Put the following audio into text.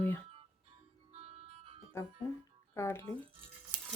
आता आपण काढली.